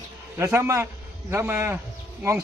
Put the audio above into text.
Nah, sama.